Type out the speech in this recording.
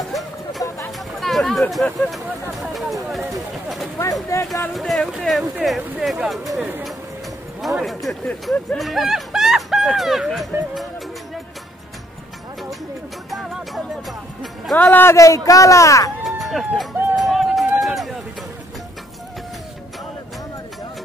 کالا ڳئی، کالا۔